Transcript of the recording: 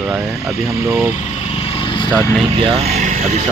रहा है। अभी हम लोग स्टार्ट नहीं किया, अभी।